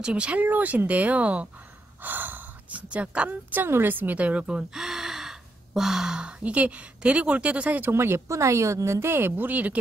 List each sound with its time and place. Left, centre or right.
0.0 s speech: right
2.0 s snort: right
2.9 s a woman's voice: right
4.2 s speech: right
4.7 s gasp: centre
6.4 s speech: right
7.9 s speech: right
8.3 s a woman's voice: right